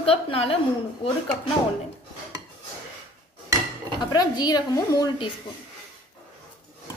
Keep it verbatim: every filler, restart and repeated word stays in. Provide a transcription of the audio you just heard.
கப்னால மூணு, ஒரு கப்னா ஒன்று. அப்புறம் ஜீரகமும் மூணு டீஸ்பூன்.